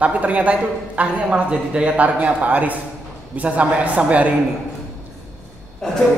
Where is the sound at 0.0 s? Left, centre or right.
Right.